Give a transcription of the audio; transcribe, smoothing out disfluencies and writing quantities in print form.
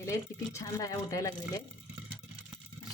किती छान लाया उठायला लागलेले आहेत.